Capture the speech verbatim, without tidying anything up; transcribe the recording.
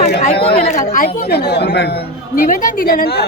ऐकून घेणार, ऐकून घेणार. निवेदन दिल्यानंतर.